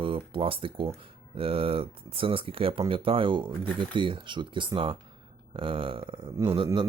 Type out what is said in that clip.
Пластику. Це, наскільки я пам'ятаю, 9-швидкісна, ну,